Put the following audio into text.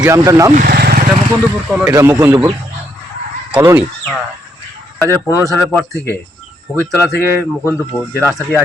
গ্রামটার নাম? এটা মুকুন্দপুর কলোনি। এটা মুকুন্দপুর কলোনি। হ্যাঁ। 2015 সালের পর থেকে ফকিরতলা থেকে মুকুন্দপুর যে রাস্তাটি।